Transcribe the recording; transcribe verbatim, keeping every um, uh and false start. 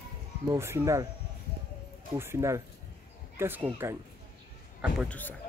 Mais au final, au final, qu'est-ce qu'on gagne après tout ça?